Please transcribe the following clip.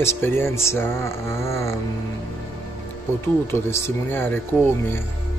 Esperienza ha potuto testimoniare come